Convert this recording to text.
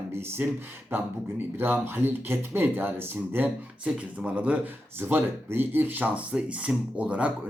Bir isim. Ben bugün İbrahim Halil Ketme idaresinde 8 numaralı Zıvarıklı'yı ilk şanslı isim olarak